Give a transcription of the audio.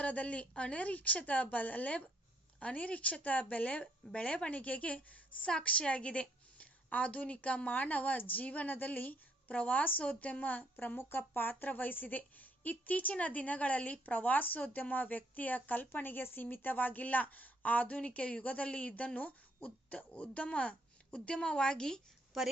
ದರದಲ್ಲಿ ಅನಿರೀಕ್ಷಿತ ಬೆಳವಣಿಗೆಗೆ ಸಾಕ್ಷಿಯಾಗಿದೆ. ಆಧುನಿಕ ಮಾನವ ಜೀವನದಲ್ಲಿ ಪ್ರವಾಸೋದ್ಯಮ ಪ್ರಮುಖ ಪಾತ್ರ ವಹಿಸಿದೆ. ಇತ್ತೀಚಿನ ದಿನಗಳಲ್ಲಿ ಪ್ರವಾಸೋದ್ಯಮ ವ್ಯಕ್ತಿಯ ಕಲ್ಪನೆಗೆ ಸೀಮಿತವಾಗಿಲ್ಲ. ಆಧುನಿಕ ಯುಗದಲ್ಲಿ ಇದನ್ನು ಉದ್ಯಮವಾಗಿ.